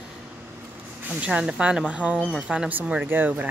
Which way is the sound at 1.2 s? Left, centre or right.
Centre.